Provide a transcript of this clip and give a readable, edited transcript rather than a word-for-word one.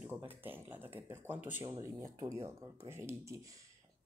Robert Englund, che per quanto sia uno dei miei attori horror preferiti,